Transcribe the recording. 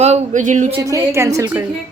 ওই যে লুচি খেয়ে ক্যান্সেল করে।